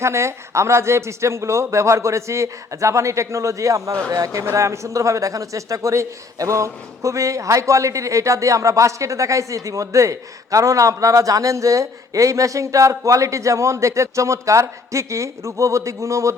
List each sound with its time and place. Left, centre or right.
0.0 s speech: right